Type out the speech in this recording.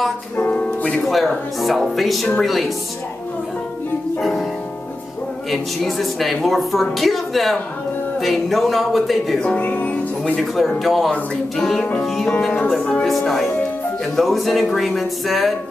We declare salvation released. In Jesus' name, Lord, forgive them. They know not what they do. And we declare Dawn redeemed, healed, and delivered this night. And those in agreement said,